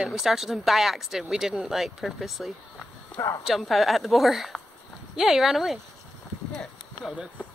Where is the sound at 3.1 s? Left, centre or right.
Left.